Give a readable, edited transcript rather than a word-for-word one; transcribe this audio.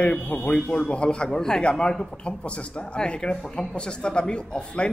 ভৰি পৰ বহল সাগৰ। গতিকে আমাৰ এইটো প্ৰথম প্ৰচেষ্টা। আমি সেইকাৰণে প্ৰথম প্ৰচেষ্টাত আমি অফলাইন।